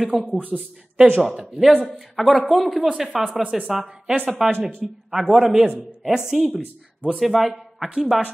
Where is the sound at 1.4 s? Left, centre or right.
Centre.